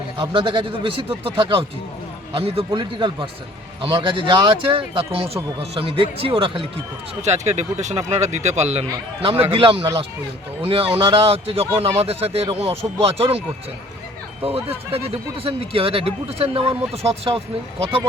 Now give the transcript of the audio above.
আপনাদের কাছে তো বেশি তথ্য থাকা উচিত। আমি তো পলিটিক্যাল পার্সন, আমার কাছে যা আছে তা ক্রমশ প্রকাশ্য। আমি দেখছি ওরা খালি কী করছে। বলছি, আজকে ডেপুটেশন আপনারা দিতে পারলেন না? না, আমরা দিলাম না লাস্ট পর্যন্ত। ওনারা হচ্ছে যখন আমাদের সাথে এরকম অসভ্য আচরণ করছেন, তো ওদের কাছে ডেপুটেশন দিয়ে কী হবে? এটা ডেপুটেশন নেওয়ার মতো সৎ সাহস নেই, কথা।